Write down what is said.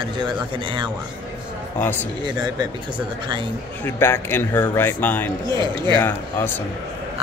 To do it like an hour. Awesome. You know, but because of the pain. She's back in her right mind. Yeah. Awesome.